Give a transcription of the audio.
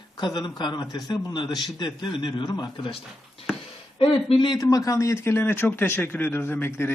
Kazanım kavrama testleri, bunları da şiddetle öneriyorum arkadaşlar. Evet, Milli Eğitim Bakanlığı yetkililerine çok teşekkür ediyoruz emekleri.